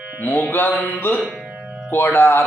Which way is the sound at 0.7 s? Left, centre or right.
Left.